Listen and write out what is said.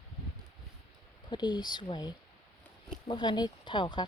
พอดีสวย บ่ทันได้เฒ่าคัก